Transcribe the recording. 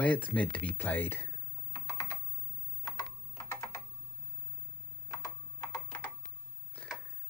Way it's meant to be played.